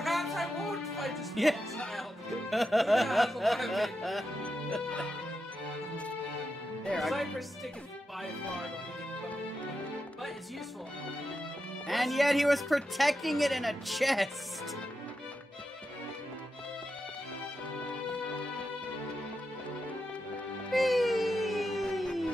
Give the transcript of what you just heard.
Perhaps I won't fight this small child. There, Cypress stick is by far the weakest weapon, but it's useful. And yet he was protecting it in a chest. Whee!